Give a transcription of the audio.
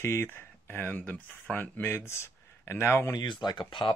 Teeth and the front mids. And now I'm going to use like a pop.